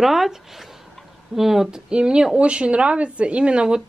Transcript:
Вот. И мне очень нравится именно вот.